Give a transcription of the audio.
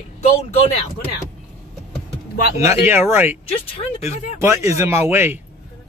Go, go now. Go now. Yeah, right. Just turn the car that way. His butt is in my way.